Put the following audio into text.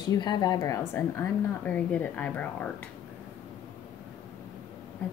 You have eyebrows, and I'm not very good at eyebrow art. I